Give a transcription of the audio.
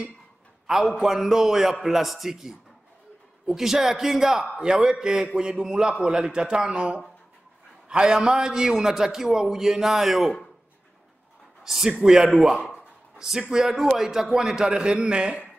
Au kwa ndoo ya plastiki. Ukishayakinga yaweke kwenye dumu lako la lita 5. Haya maji unatakiwa uje nayo siku ya dua. Siku ya dua itakuwa ni tarehe 4.